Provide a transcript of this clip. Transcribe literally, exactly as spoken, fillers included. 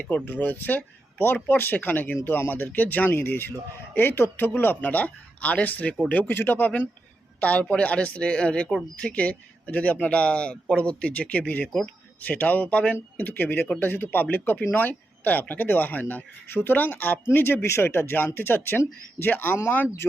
Record রয়েছে, পরপর সেখানে কিন্তু আমাদেরকে জানিয়ে দিয়েছিল। এই তথ্যগুলো আপনারা আরএস রেকর্ডেও কিছুটা পাবেন। তারপরে আরএস রেকর্ড থেকে যদি আপনারা পরবর্তী যে কেবি রেকর্ড সেটাও পাবেন, কিন্তু কেবি রেকর্ডটা যেহেতু পাবলিক কপি নয়, তাই আপনাকে দেওয়া হয় না। সুতরাং আপনি যে বিষয়টা জানতে চাচ্ছেন যে আমার।